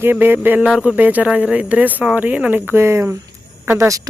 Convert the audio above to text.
ಎಲ್ಲರಿಗೂ ಬೇಜಾರಾಗಿದ್ರೆ ಸಾರಿ, ನನಗೆ ಅದಷ್ಟು.